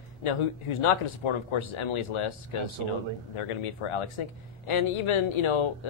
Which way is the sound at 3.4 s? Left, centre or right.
Left.